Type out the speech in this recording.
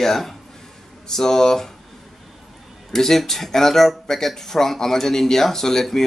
Yeah, so received another packet from Amazon India. So let me